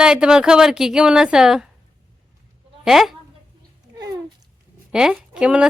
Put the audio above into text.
তোমার খবর কি, কেমন আছো? হ্যাঁ হ্যাঁ, কেমন?